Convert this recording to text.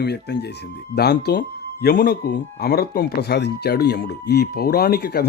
వ్యక్తం చేసింది. దాంతో యమునకు అమరత్వం ప్రసాదించాడు యముడు. ఈ పౌరాణిక కథ.